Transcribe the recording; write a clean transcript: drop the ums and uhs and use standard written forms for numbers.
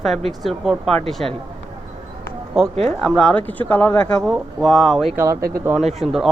ফ্যাব্রিক্সের উপর পার্টি শাড়ি। ওকে, আমরা আরও কিছু কালার দেখাবো। ওয়াও, এই কালারটা কিন্তু অনেক সুন্দর।